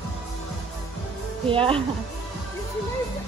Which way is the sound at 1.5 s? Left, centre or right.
Centre.